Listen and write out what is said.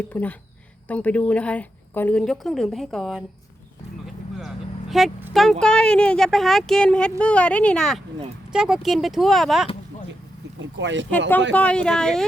พูนะต้องไปดูนะคะ ก่อนอื่นยกเครื่องดื่มไปให้ก่อน เห็ดกองก้อยเนี่ยอย่าไปหากินเห็ดเบื่อได้นี่นะเจ้าก็กินไปทั่วบะ ก้อย เห็ดกองก้อยใด